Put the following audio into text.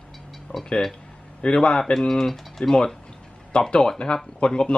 โอเค เรียกได้ว่าเป็นรีโมท ตอบโจทย์นะครับ คนงบ